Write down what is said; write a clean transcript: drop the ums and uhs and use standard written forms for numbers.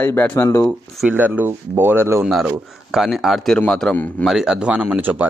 బ్యాట్స్మెన్లు, ఫీల్డర్లు, బౌలర్లు ఉన్నారు. కానీ ఆడతీరు మాత్రం మరీ అధ్వానం అని చెప్పాలి.